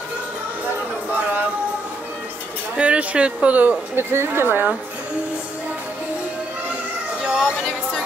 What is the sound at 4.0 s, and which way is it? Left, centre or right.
Speech, right.